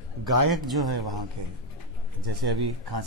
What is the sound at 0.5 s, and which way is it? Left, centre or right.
Speech, centre.